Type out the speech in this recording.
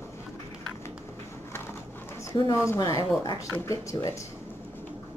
Because who knows when I will actually get to it.